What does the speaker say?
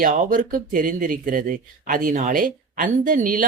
யாவருக்கும் தெரிந்திருக்கிறது. அதனாலே அந்த நில.